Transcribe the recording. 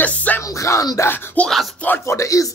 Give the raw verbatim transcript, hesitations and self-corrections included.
The same hand who has fought for the